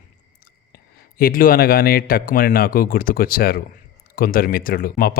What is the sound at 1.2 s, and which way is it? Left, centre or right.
Speech, left.